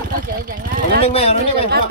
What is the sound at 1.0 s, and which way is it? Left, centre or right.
Speech, centre.